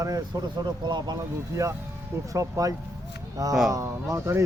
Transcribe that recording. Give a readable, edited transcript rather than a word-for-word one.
মানে ছোট ছোট পোলাপান উঠিয়া উৎসব পাই। মনে করেন।